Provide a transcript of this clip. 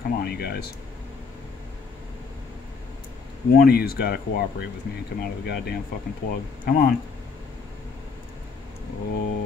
Come on, you guys. One of you's got to cooperate with me and come out of the goddamn fucking plug. Come on. Oh.